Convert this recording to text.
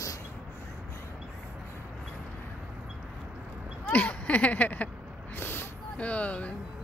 Oh, man.